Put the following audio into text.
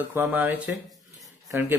લખવામાં આવે છે, કારણ કે.